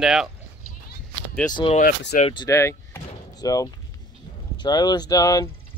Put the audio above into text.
Out this little episode today. So, trailer's done.